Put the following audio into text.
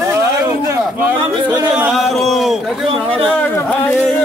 Nharo.